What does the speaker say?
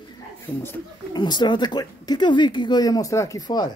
Deixa eu mostrar outra coisa. O que que eu vi que eu ia mostrar aqui fora?